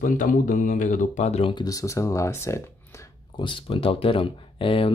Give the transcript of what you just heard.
Podem estar mudando o navegador padrão aqui do seu celular, certo? Como vocês podem estar alterando. O